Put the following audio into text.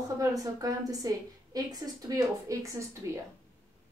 Algebra is oké om te sê x is 2 of x is 2.